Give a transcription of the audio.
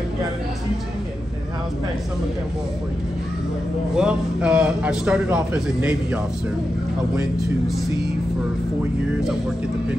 You got into teaching, and how's PACT Summer Camp going for you? Well, I started off as a Navy officer. I went to sea for 4 years. I worked at the